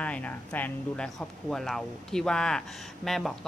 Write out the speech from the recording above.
นะแฟนดูแลครอบครัวเราที่ว่าแม่บอก